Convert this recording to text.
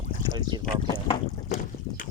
เศรษฐกิจพอเพียง